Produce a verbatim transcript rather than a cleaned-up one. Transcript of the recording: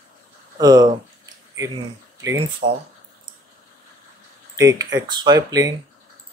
Uh, in plane form, take X Y plane.